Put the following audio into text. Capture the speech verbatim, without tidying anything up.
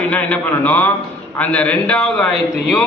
அப்படின்னா என்ன பண்ணணும்? அந்த ரெண்டாவது ஆயத்தையும்.